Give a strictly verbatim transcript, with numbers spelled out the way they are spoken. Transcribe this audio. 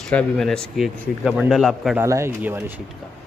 Extra भी मैंने इसकी एक शीट का बंडल आपका डाला है, ये वाली शीट का।